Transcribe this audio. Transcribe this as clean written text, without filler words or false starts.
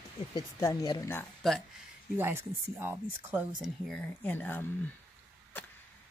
If it's done yet or not, but you guys can see all these clothes in here, and